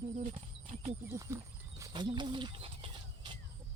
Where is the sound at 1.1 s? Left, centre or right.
Centre.